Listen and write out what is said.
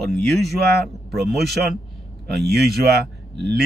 Unusual promotion, unusual.